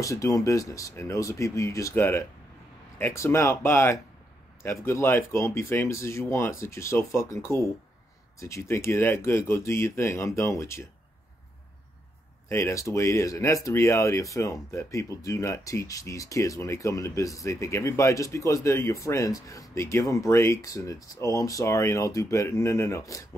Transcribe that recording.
Of doing business. And those are people you just gotta X them out. Bye. Have a good life. Go and be famous as you want since you're so fucking cool. Since you think you're that good, go do your thing. I'm done with you. Hey, that's the way it is. And that's the reality of film that people do not teach these kids when they come into business. They think everybody, just because they're your friends, they give them breaks and it's, oh, I'm sorry and I'll do better. No, no, no.